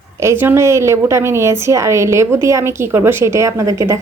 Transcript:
এই জন্য এই লেবুটা আমি নিয়েছি। আর এই লেবু দিয়ে আমি কি করব সেটাই আপনাদেরকে।